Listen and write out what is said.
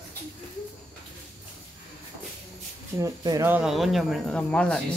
Yo esperaba a la doña, la mala.